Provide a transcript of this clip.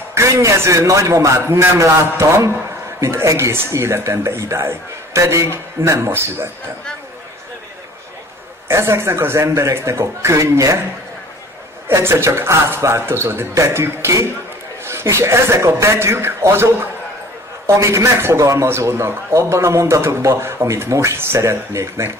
Könnyező nagymamát nem láttam, mint egész életemben idáig. Pedig nem ma születtem. Ezeknek az embereknek a könnye egyszer csak átváltozott betűkké, és ezek a betűk azok, amik megfogalmazódnak abban a mondatokban, amit most szeretnék nektek.